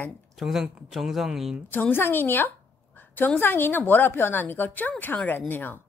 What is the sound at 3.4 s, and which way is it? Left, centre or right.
A woman's voice, left.